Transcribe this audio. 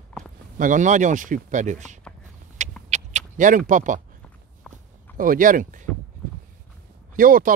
Meg a nagyon süppedős. Gyerünk, papa! Ó, gyerünk! Jót.